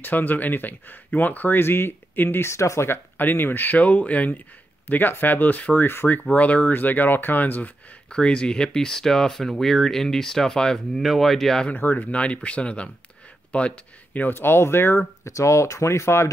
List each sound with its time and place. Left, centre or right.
0.0 s speech: left
3.2 s speech: left
8.1 s speech: centre
11.0 s speech: centre
11.7 s speech: left
12.1 s speech: centre
14.3 s speech: left
15.2 s speech: left